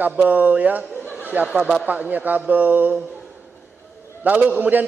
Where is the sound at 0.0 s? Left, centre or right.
Right.